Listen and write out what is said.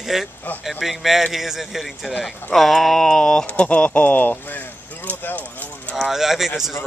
Hit and being mad he isn't hitting today. Oh. Man, who wrote that one? I think this is.